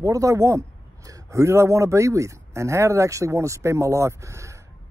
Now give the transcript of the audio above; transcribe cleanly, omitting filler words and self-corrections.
What did I want? Who did I want to be with? And how did I actually want to spend my life?